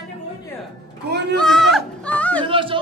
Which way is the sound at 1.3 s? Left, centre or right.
Centre.